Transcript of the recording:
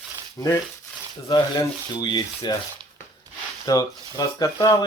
Не заглянцюється. Так, розкатали.